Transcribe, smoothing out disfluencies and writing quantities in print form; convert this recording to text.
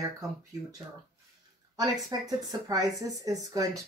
Computer. Unexpected surprises is going to